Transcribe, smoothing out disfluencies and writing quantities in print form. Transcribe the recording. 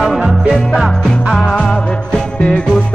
Una fiesta, a ver si te gusta.